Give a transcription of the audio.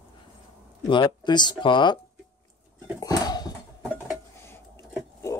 That this part.